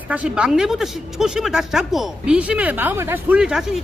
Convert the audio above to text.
다시 막내부터 초심을 다시 잡고 민심의 마음을 다시 돌릴 자신이.